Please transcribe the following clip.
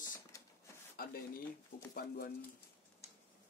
Ada ini buku panduan.